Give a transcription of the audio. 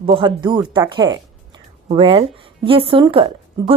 बहुत दूर तक है। ये सुनकर।